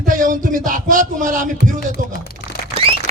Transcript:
इथे येऊन तुम्ही दाखवा, तुम्हाला आम्ही फिरू देतो का?